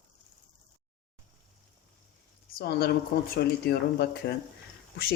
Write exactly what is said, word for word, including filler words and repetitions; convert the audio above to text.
Soğanlarımı kontrol ediyorum. Bakın bu şekilde.